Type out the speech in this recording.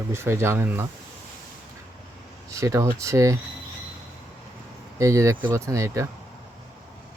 বিষয়ে জানেন না, সেটা হচ্ছে এই যে দেখতে পাচ্ছেন এটা।